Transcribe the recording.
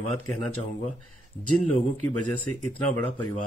कहना चाहूँगा, जिन लोगों की वजह से इतना बड़ा परिवार।